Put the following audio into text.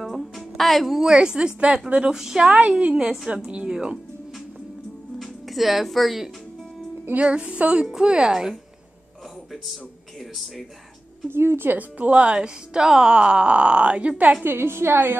Where's this that little shyness of you? Cause for you, you're so cry. I hope it's okay to say that. You just blushed. Aw, you're back to your shy.